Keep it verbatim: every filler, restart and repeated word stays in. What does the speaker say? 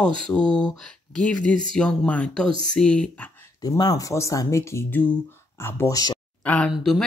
Also give this young man talk say ah, the man force am make e do abortion. And.